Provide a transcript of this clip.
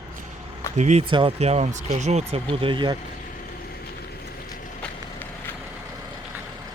Дивіться, от я вам скажу, це буде як.